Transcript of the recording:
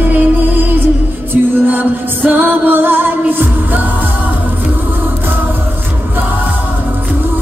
It ain't easy to love someone like me. Go, to go, go.